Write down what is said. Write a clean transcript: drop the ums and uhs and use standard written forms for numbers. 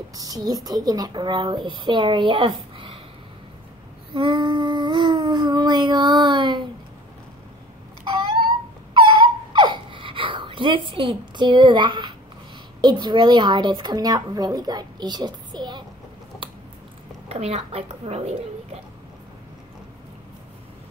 She's taking it really serious. Oh my god. How did she do that? It's really hard. It's coming out really good. You should see it. Coming out like really, really good.